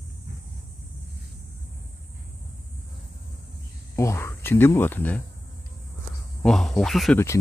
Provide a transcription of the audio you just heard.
오, 진딧물 같은데? 와, 옥수수에도.